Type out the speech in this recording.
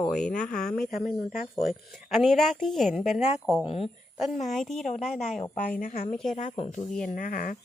อยนะคะ ไม่ทำให้นูนรากฝอย อันนี้รากที่เห็นเป็นรากของต้นไม้ที่เราได้ไดออกไปนะคะ ไม่ใช่รากของทุเรียนนะคะ